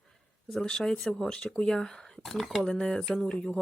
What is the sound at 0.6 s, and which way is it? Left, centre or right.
Speech, centre.